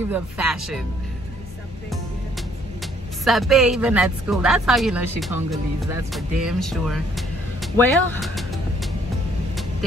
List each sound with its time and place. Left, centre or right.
0.1 s speech: centre
3.3 s speech: centre